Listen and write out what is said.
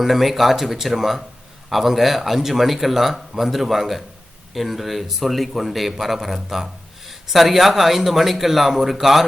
முன்னமே காய்ச்சி வச்சிருமா, அவங்க 5 மணிக்கெல்லாம் வந்துருவாங்க என்று சொல்லிக்கொண்டே பரபரத்தார். சரியாக 5 மணிக்கெல்லாம் ஒரு கார்.